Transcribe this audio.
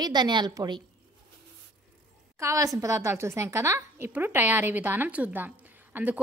ధనియాల పొడి. కావాల్సిన పదార్థాలు చూసాం కదా. ఇప్పుడు తయారీ విధానం చూద్దాం. అందుకు.